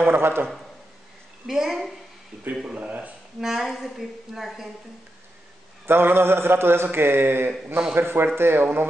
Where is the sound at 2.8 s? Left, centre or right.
Right.